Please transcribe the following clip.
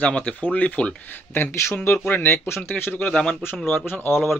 জামাতে fully full. দেখেন কি সুন্দর করে নেক পোর্শন থেকে শুরু করে দামান portion, lower portion, all over.